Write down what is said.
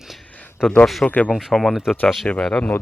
তো দর্শক এবং সম্মানিত চাষি ভাইরা,